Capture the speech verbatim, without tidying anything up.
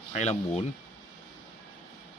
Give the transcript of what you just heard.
ให้เราหมุน